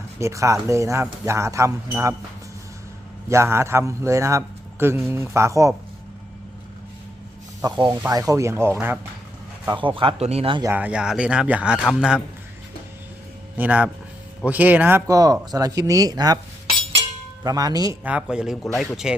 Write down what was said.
เด็ดขาดเลยนะครับ อย่าหาทำนะครับ อย่าหาทำเลยนะครับ กึ่งฝาครอบ ประคองปลายข้อเหวี่ยงออกนะครับ ฝาครอบคลัตช์ตัวนี้นะอย่าเลยนะครับ อย่าหาทำนะครับ นี่นะครับ โอเคนะครับ ก็สำหรับคลิปนี้นะครับ ประมาณนี้นะครับ ก็อย่าลืมกดไลค์กดแชร์